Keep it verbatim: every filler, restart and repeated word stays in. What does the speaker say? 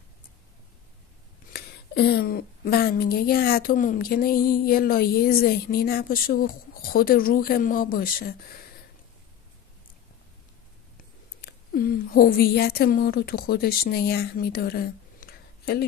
و می‌گه یه حتی ممکنه این یه لایه ذهنی نباشه و خود روح ما باشه، هویت ما رو تو خودش نگه می‌داره. خیلی.